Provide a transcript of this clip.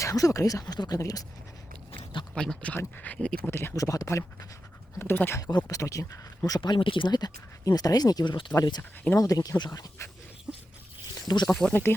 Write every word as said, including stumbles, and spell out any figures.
Можливо, криза, можливо, коронавірус. Так, пальми дуже гарні. І, і в готелі дуже багато пальм. Треба буде узнати, якого року постройки він. Тому що пальми такі, знаєте, і не старезні, які вже просто відвалюються, і не молоденькі, дуже гарні. Дуже комфортно йти.